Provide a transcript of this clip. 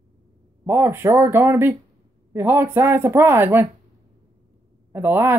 Bob's sure going to be Hawk's surprised when at the last.